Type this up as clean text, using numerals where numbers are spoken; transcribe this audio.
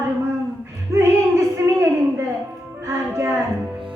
Mühendisimin elinde pergel.